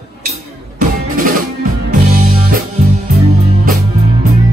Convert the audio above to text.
(no speech)